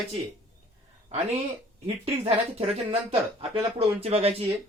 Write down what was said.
आणि ही ट्रिक झाल्याच्या ठरवच्या नंतर आपल्याला पुढे उंची बघायची आहे.